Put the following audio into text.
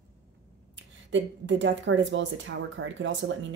The Death card as well as the Tower card could also let me